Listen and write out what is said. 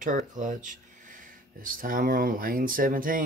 Turret clutch. This time we're on lane 17.